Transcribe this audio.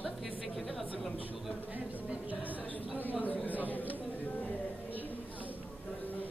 Fezleke'de hazırlamış oluyor.